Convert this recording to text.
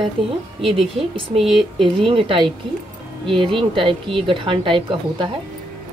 कहते हैं। ये देखिए, इसमें ये रिंग टाइप की, ये गठान टाइप का होता है।